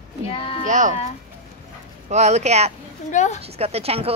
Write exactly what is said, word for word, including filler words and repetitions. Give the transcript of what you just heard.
Yeah. Yo. Well, look out. She's got the cangkul.